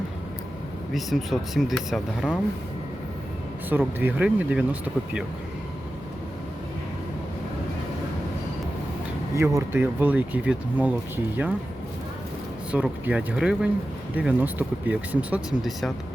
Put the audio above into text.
870 грам, 42 гривні 90 копійок. Йогурти великі від Молокія, 45 гривень 90 копійок, 770.